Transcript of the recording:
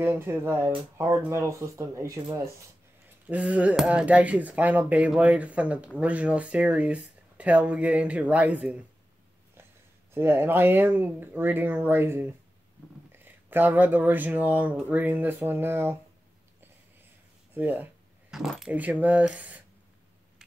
Into the hard metal system, HMS. This is Daichi's final Beyblade from the original series till we get into Rising. So yeah, and I am reading Rising. I read the original, I'm reading this one now. So yeah, HMS.